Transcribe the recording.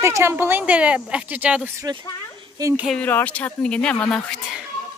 Trampoline дээр авчирч аваад өсрүүл энэ cave рүү орч чадна гинэ манай хүүхд.